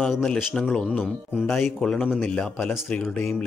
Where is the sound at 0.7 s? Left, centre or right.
Centre.